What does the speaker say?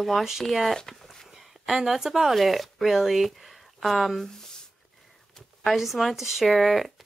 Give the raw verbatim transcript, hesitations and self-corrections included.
Washi yet. And that's about it, really. Um, I just wanted to share.